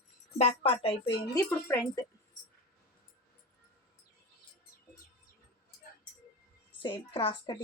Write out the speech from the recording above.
Back part అయిపోయింది. ఇప్పుడు front same cross cutting.